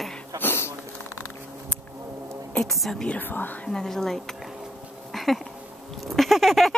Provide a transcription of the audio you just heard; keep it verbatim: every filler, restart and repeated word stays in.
It's so beautiful. And then there's a lake.